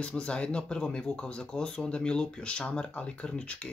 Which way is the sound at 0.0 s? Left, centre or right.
Left.